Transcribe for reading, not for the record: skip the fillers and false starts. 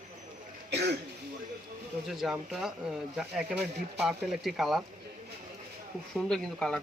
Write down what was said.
এটা হচ্ছে জামটা, একেবারে ডিপ পার্পেল একটি কালার, খুব সুন্দর কিন্তু কালার।